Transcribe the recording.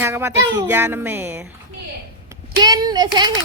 หาก็มาแต่ฉีดยานำแม่ กินไอ้แซง